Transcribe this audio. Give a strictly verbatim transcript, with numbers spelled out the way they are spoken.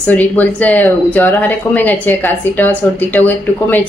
শরীর বলছে জ্বর হারে কমে গেছে, কাশিটা সর্দিটাও একটু কমেছে।